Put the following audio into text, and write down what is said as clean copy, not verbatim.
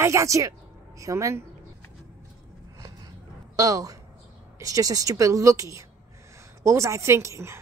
I got you, human. Oh, it's just a stupid lookie. What was I thinking?